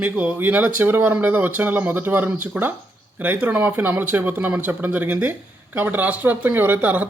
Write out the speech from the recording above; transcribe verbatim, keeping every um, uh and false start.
మీకు ఈ నెల చివరి వారం లేదా వచ్చే నెల మొదటి వారం నుంచి కూడా రైతు రుణమాఫీని అమలు చేయబోతున్నామని చెప్పడం జరిగింది. కాబట్టి రాష్ట్ర వ్యాప్తంగా ఎవరైతే అర్హత